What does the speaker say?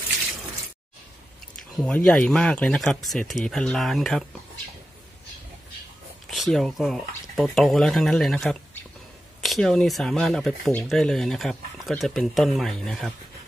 หัวใหญ่มากเลยนะครับ เศรษฐีพันล้านครับ เขี้ยวก็โตๆแล้วทั้งนั้นเลยนะครับ เขี้ยวนี่สามารถเอาไปปลูกได้เลยนะครับ ก็จะเป็นต้นใหม่นะครับ